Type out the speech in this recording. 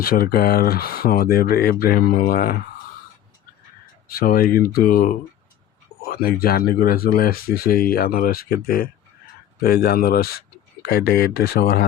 সরকার, আমাদের ইব্রাহিম মামা, সবাই কিন্তু অনেক জার্নি করে চলে আসছি সেই আনারস খেতে। তো এই যে আনারস কাইটে কাইটে সবার।